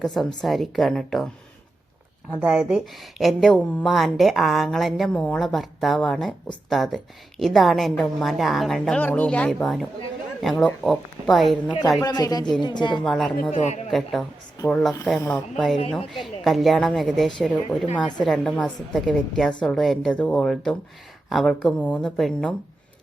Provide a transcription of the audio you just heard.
സംസാരിക്കുകയാണ് കേട്ടോ. അതായത് എന്റെ ഉമ്മാന്റെ ആങ്ങളന്റെ മോളെ ഭർത്താവാണ് ഉസ്താദ്. ഇതാണ് എന്റെ ഉമ്മാന്റെ ആങ്ങളുടെ മോള് ഉമൈബാനു. ഞങ്ങൾ ഒപ്പായിരുന്നു കളിച്ചതും ജനിച്ചതും വളർന്നതും ഒക്കെ കേട്ടോ. സ്കൂളിലൊക്കെ ഞങ്ങൾ ഒപ്പായിരുന്നു. കല്യാണം ഏകദേശം ഒരു മാസം 2 മാസത്തൊക്കെ വ്യത്യാസമുള്ളൂ എന്റെതും ഓളതും. അവൾക്ക് 3 പെണ്ണും.